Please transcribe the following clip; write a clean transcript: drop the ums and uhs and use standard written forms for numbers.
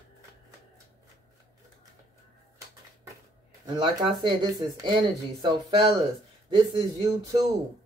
And like I said, this is energy. So, fellas, this is you too.